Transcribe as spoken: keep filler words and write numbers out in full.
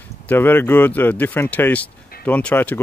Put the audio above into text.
They're very good, uh, different taste. Don't try to go.